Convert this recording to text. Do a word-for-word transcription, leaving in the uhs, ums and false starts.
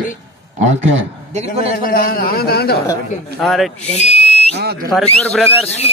Okay. Right. Parachur brothers.